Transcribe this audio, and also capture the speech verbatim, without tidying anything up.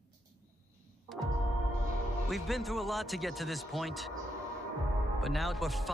We've been through a lot to get to this point, but now we're.